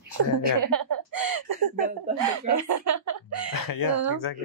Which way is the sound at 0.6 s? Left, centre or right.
Right.